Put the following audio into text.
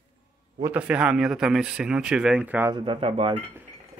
Outra ferramenta também, se vocês não tiverem em casa, dá trabalho.